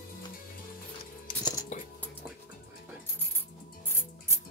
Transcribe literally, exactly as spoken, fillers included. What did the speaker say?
Quick, quick, quick, quick, quick.